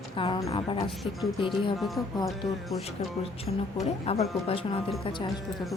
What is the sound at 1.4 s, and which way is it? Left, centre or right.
Speech, left.